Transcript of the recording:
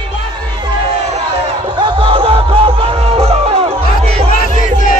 देखो देखो।